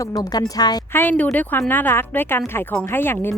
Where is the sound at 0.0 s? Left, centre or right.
Left.